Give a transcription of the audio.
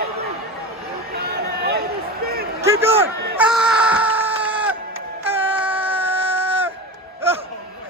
Keep going. Ah! Ah! Ah!